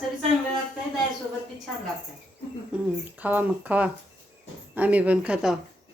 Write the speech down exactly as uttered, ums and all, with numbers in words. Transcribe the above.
B चांगलं लागतंय, दह्यासोबत B छान लागतंय. हम्म, खावा मग खावा, आम्ही पण खातो.